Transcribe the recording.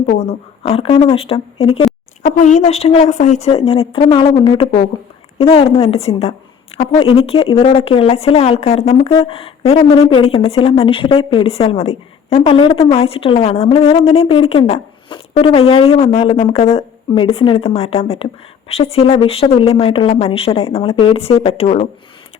പോകുന്നു. ആർക്കാണ് നഷ്ടം? എനിക്ക്. അപ്പോൾ ഈ നഷ്ടങ്ങളൊക്കെ സഹിച്ച് ഞാൻ എത്ര നാൾ മുന്നോട്ട് പോകും? ഇതായിരുന്നു എൻ്റെ ചിന്ത. അപ്പോൾ എനിക്ക് ഇവരോടൊക്കെയുള്ള ചില ആൾക്കാർ, നമുക്ക് വേറെ ഒന്നിനെയും പേടിക്കണ്ട, ചില മനുഷ്യരെ പേടിച്ചാൽ മതി. ഞാൻ പലയിടത്തും വായിച്ചിട്ടുള്ളതാണ്, നമ്മൾ വേറെ ഒന്നിനെയും പേടിക്കണ്ട. ഒരു വയ്യാഴിക വന്നാൽ നമുക്കത് മെഡിസിൻ എടുത്ത് മാറ്റാൻ പറ്റും. പക്ഷെ ചില വിഷതുല്യമായിട്ടുള്ള മനുഷ്യരെ നമ്മൾ പേടിച്ചേ പറ്റുള്ളൂ.